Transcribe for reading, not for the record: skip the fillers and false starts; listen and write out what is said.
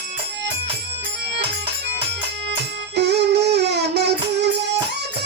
তুমি আমায় ভুলে।